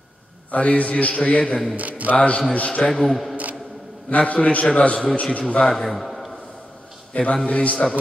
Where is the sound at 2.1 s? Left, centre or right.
Left.